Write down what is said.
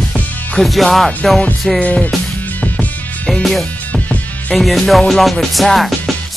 'Cause your heart don't tick, and you're no longer tight.